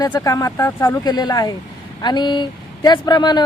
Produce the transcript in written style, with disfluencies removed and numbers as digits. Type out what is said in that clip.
काम आता चालू केलेलं आहे. आणि त्याचप्रमाणे.